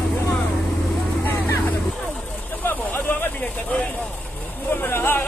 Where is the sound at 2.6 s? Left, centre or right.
Left.